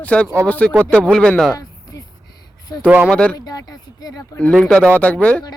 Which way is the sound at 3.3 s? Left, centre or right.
Left.